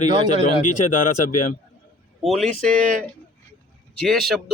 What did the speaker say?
રહ્યા છે, ઢોંગી છે ધારાસભ્ય એમ. પોલીસે જે શબ્દો